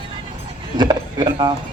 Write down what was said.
Jai Jagannath.